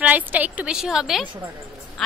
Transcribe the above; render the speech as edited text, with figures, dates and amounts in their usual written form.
প্রাইসটা একটু বেশি হবে। 200 টাকা করে।